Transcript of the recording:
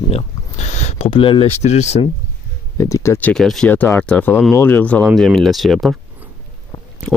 Ya. Popülerleştirirsin. Dikkat çeker, fiyatı artar falan. Ne oluyor falan diye millet şey yapar.